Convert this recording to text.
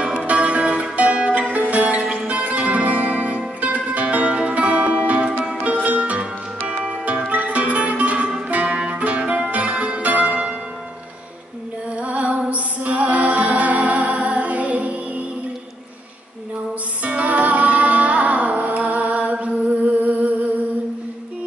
Não sei, não sabe.